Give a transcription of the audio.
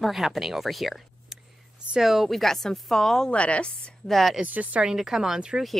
Are happening over here. So we've got some fall lettuce that is just starting to come on through here.